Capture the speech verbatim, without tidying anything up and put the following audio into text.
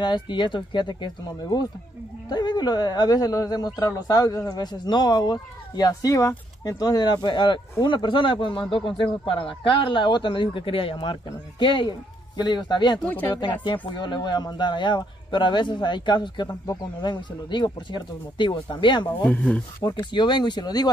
Esto y esto, fíjate que esto no me gusta. Entonces, lo, a veces los he mostrado los audios, a veces no, a vos, y así va. Entonces una persona pues mandó consejos para la Carla, otra me dijo que quería llamar, que no sé qué. Y yo le digo, está bien, entonces cuando yo tenga tiempo yo le voy a mandar allá, va. Pero a veces hay casos que yo tampoco no vengo y se los digo por ciertos motivos también, va, vos. Uh-huh. Porque si yo vengo y se lo digo